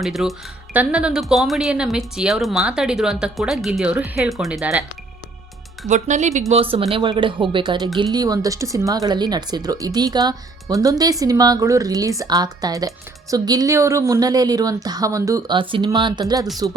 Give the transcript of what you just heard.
ತನ್ನದೊಂದು ಕಾಮಿಡಿಯನ್ನು ಮೆಚ್ಚಿ ಅವರು ಮಾತಾಡಿದ್ರು ಅಂತ ಕೂಡ ಗಿಲ್ಲಿ ಅವರು ಹೇಳ್ಕೊಂಡಿದ್ದಾರೆ. ಒಟ್ನಲ್ಲಿ ಬಿಗ್ ಬಾಸ್ ಮನೆ ಒಳಗಡೆ ಹೋಗಬೇಕಾದ್ರೆ ಗಿಲ್ಲಿ ಒಂದಷ್ಟು ಸಿನಿಮಾಗಳಲ್ಲಿ ನಟಿಸಿದ್ರು. ಇದೀಗ ಒಂದೊಂದೇ ಸಿನಿಮಾಗಳು ರಿಲೀಸ್ ಆಗ್ತಾ ಇದೆ. ಸೊ ಗಿಲ್ಲಿ ಅವರು ಮುನ್ನೆಲೆಯಲ್ಲಿರುವಂತಹ ಒಂದು ಸಿನಿಮಾ ಅಂತಂದರೆ ಅದು ಸೂಪರ್.